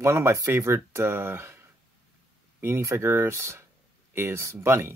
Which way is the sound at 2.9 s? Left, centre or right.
Right.